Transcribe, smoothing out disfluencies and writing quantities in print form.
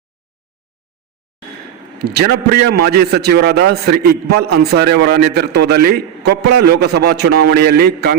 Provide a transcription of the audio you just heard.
ಜನಪ್ರಿಯ ಮಾಜಿ ಸಚಿವರಾದ ಶ್ರೀ ಇಕ್ಬಾಲ್ ಅನ್ಸಾರಿ ಅವರ ನೇತೃತ್ವದಲ್ಲಿ ಕೊಪ್ಪಳ ಲೋಕಸಭಾ ಚುನಾವಣೆಯಲ್ಲಿ.